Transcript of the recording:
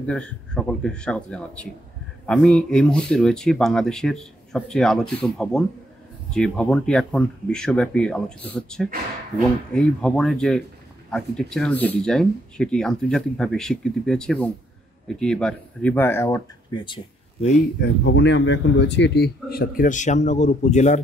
সকলকে স্বাগত জানাচ্ছি। আমি এই মুহূর্তে রয়েছি বাংলাদেশের সবচেয়ে আলোচিত ভবন, যে ভবনটি এখন বিশ্বব্যাপী আলোচিত হচ্ছে এবং এই ভবনের যে আর্কিটেকচারাল যে ডিজাইন সেটি আন্তর্জাতিকভাবে স্বীকৃতি পেয়েছে এবং এটি এবার রিবা অ্যাওয়ার্ড পেয়েছে। তো এই ভবনে আমরা এখন রয়েছি, এটি সাতক্ষীরার শ্যামনগর উপজেলার।